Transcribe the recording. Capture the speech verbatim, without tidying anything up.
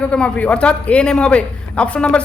এককে মাপি, অর্থাৎ N M হবে অপশন নাম্বার।